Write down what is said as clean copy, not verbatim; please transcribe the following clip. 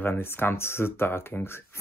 When it comes to talking.